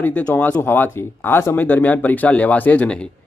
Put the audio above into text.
રીતે ચોમાસું હોવાથી આ સમય દરમિયાન પરીક્ષા લેવાશે જ નહીં.